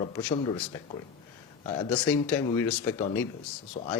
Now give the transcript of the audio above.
প্রচণ্ড respect করি। At the same time, we respect our neighbors. So I